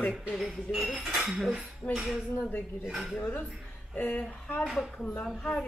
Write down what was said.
Destek verebiliyoruz. Öksürtme cihazına da girebiliyoruz. Her bakımdan, her